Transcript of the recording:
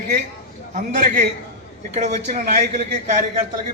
అందరికీ ఇక్కడ వచ్చిన నాయకులకి, కార్యకర్తలకి.